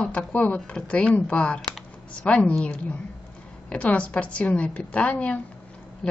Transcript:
Вот такой вот протеин-бар с ванилью. Это у нас спортивное питание.